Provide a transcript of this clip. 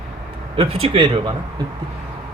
Öpücük veriyor bana. Öptü.